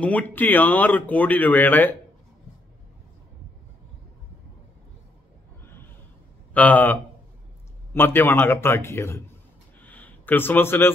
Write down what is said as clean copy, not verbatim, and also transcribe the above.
106 കോടി രൂപയുടെ മദ്യമാണ് അകത്താക്കിയത്. ക്രിസ്മസിന്.